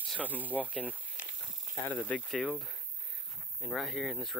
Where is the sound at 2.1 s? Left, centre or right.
Left.